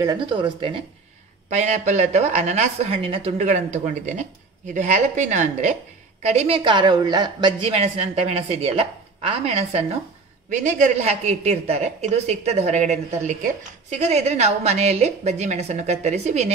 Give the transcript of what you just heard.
ಗಳನ್ನು ತೋರಿಸ್ತೇನೆ. ಪೈನಾಪಲ್ ಅಥವಾ ಅನನಾಸು ಹಣ್ಣಿನ ತುಂಡುಗಳನ್ನು ತಗೊಂಡಿದ್ದೇನೆ. ಇದು ಹ್ಯಾಲಪಿನೋ ಅಂದರೆ ಕಡಿಮೆ ಖಾರವುಳ್ಳ ಬಜ್ಜಿ ಮೆಣಸಿನಂಥ ಮೆಣಸಿದೆಯಲ್ಲ, ಆ ಮೆಣಸನ್ನು ವಿನೆಗರಲ್ಲಿ ಹಾಕಿ ಇಟ್ಟಿರ್ತಾರೆ. ಇದು ಸಿಗ್ತದೆ ಹೊರಗಡೆಯಿಂದ ತರಲಿಕ್ಕೆ. ಸಿಗದೇ ಇದ್ದರೆ ನಾವು ಮನೆಯಲ್ಲಿ ಬಜ್ಜಿ ಮೆಣಸನ್ನು ಕತ್ತರಿಸಿ.